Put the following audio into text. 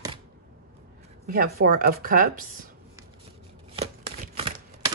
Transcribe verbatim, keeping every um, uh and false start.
We have Four of Cups.